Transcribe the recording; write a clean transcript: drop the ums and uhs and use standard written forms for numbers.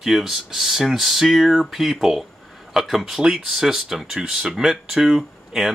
Gives sincere people a complete system to submit to and